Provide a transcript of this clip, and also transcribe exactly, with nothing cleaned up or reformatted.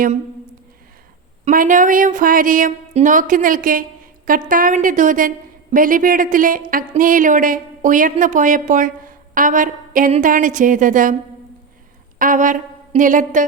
മനോവയും ഭാര്യയും നോക്കി നിൽക്കെ കർത്താവിന്റെ ദൂതൻ ബലിപീഠത്തിലെ അഗ്നിയിലൂടെ ഉയർന്നു പോയപ്പോൾ അവർ എന്താണ് ചെയ്തത്? അവർ നിലത്ത്.